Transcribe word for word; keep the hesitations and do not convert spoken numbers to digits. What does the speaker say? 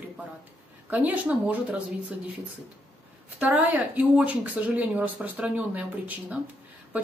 Препараты. Конечно, может развиться дефицит. Вторая и очень, к сожалению, распространенная причина,